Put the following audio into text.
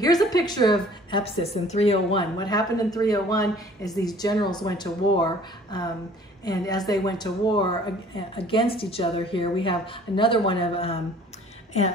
Here's a picture of Epsus in 301. What happened in 301 is these generals went to war, and as they went to war against each other here, we have another one of